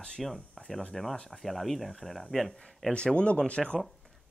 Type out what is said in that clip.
Hacia los demás, hacia la vida en general. Bien, el segundo consejo